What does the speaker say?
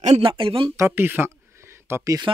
عندنا أيضا tapis fin. Tapis fin.